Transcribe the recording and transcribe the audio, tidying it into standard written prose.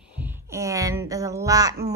And there's a lot